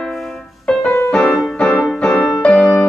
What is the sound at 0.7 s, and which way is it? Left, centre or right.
Music, centre.